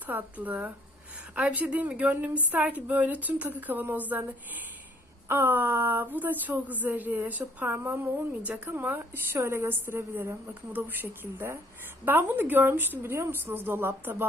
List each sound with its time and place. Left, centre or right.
0.0 s speech: right